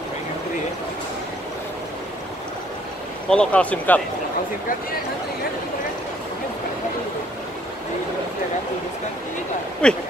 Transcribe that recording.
Ngantri ya. Oh, lokal SIM card. Kalau SIM cardnya ngantri kan, kita kan. Ini bukan di Indonesia kan, luruskan kita. Wih.